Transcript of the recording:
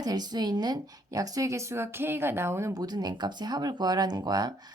될 수 있는 약수의 개수가 k가 나오는 모든 n값의 합을 구하라는 거야.